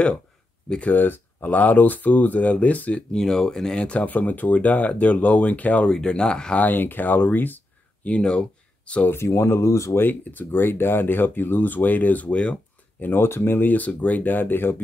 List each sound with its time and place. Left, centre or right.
0.7 s speech: left
0.9 s speech: left
3.1 s speech: centre; by 5.9 s left
5.9 s speech: centre
6.6 s speech: left
8.1 s speech: centre
9.1 s speech: left
9.9 s speech: left
13.0 s speech: left
13.7 s speech: left